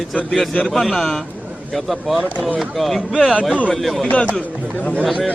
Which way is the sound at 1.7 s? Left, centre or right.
Centre.